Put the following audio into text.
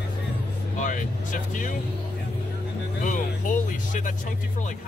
Alright, Shift Q. Boom. Holy shit, that chunked you for like